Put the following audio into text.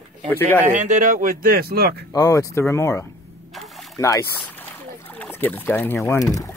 What you got here? I ended up with this, look. Oh, it's the remora. Nice. Let's get this guy in here. One.